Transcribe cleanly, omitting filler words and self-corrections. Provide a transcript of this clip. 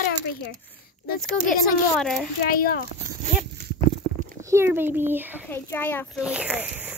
Over here. Let's go get some water. Dry you off. Yep. Here, baby. Okay, dry off really quick.